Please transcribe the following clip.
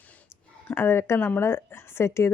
അതൊക്കെ നമ്മൾ സെറ്റ് ചെയ്ത്.